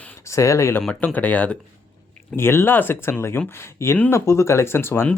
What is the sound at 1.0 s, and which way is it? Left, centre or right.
Speech, left.